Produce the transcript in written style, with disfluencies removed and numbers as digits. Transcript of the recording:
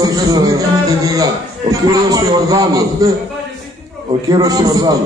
Ο κύριος Ιορδάνου. Ο κύριος Ιορδάνου.